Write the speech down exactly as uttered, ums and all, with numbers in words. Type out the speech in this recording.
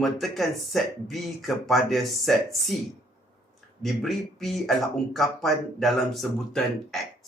Memetakan set B kepada set C. Diberi P adalah ungkapan dalam sebutan X.